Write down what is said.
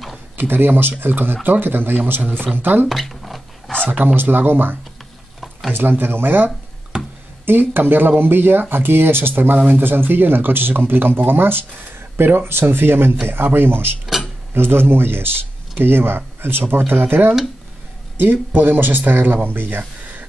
Quitaríamos el conector que tendríamos en el frontal, sacamos la goma aislante de humedad y cambiar la bombilla. Aquí es extremadamente sencillo, en el coche se complica un poco más, pero sencillamente abrimos los dos muelles que lleva el soporte lateral y podemos extraer la bombilla.